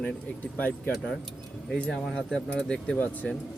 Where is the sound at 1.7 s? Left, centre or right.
Centre.